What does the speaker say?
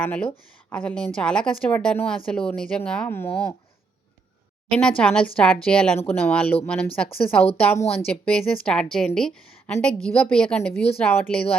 Channel. అసలు నేను చాలా కష్టపడ్డాను అసలు నిజంగా. అమ్మో! అయినా ఛానల్ స్టార్ట్ చేయాలనుకున్న వాళ్ళు మనం సక్సెస్ అవుతాము అని చెప్పేసి స్టార్ట్ చేయండి. అంటే గివ్ అప్ ఇవ్వకండి. వ్యూస్ రావట్లేదు.